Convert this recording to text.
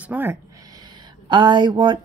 Smart. I want